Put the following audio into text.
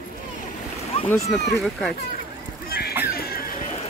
Нужно привыкать.